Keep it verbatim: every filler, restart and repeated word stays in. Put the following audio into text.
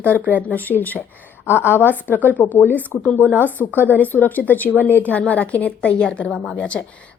પ્રયત્નશીલ છે. આ આવાસ પ્રકલ્પો પોલીસ કુટુંબોના સુખદ અને સુરક્ષિત જીવનને ધ્યાનમાં રાખીને તૈયાર કરવામાં આવ્યા છે.